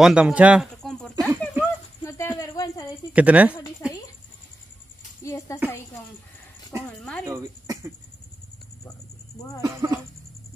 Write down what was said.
Onda, mucha. Comportate vos, no te da vergüenza decir ¿Qué tenés? Y estás ahí con el Mario.